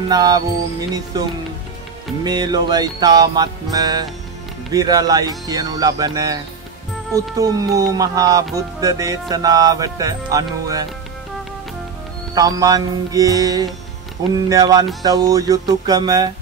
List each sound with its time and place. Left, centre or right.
0.1 s music: centre
2.2 s music: centre
12.4 s music: centre